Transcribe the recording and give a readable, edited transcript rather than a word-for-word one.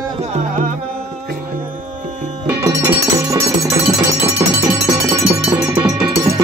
(no speech)